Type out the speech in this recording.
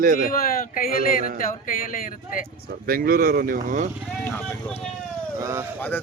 ಜೀವ ಕೈಯಲ್ಲೇ ಇರುತ್ತೆ, ಅವ್ರ ಕೈಯಲ್ಲೇ ಇರುತ್ತೆ. ಬೆಂಗಳೂರವರು ನೀವು? ಬೆಂಗಳೂರು.